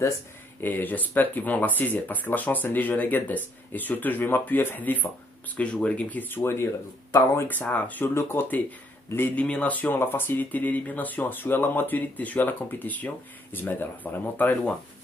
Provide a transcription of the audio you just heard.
Et j'espère qu'ils vont la saisir parce que la chance les jeunes قدس. Et surtout je vais m'appuyer في حذيفة parce que joueur كيم كي تسوالي ال talent يكسعى sur le côté, l'élimination, la facilité l'élimination, soit la maturité, soit la compétition, يزمر يروح vraiment très loin.